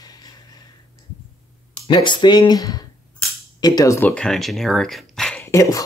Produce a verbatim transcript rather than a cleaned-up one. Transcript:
Next thing, it does look kind of generic. It